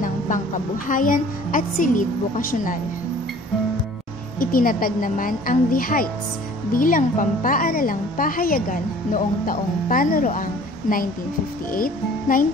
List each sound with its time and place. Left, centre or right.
0.8 s a woman's voice: left
4.4 s a woman's voice: left